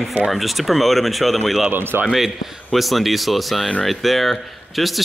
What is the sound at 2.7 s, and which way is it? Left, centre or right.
Speech, centre.